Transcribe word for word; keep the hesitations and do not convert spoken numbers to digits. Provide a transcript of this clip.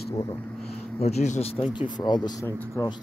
the world. Lord Jesus, thank you for all the saints across